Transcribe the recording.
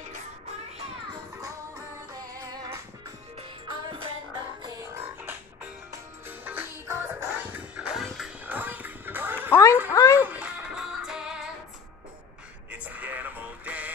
Look over there, our friend the pig. He goes oink, oink, oink, oink. Oink, oink. The animal dance. It's the animal dance.